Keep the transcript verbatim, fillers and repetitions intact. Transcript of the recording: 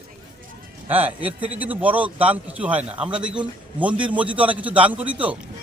হ্যাঁ, এর থেকে কিন্তু বড় দান কিছু হয় না। আমরা দেখুন মন্দির মসজিদে অনেক কিছু দান করি তো।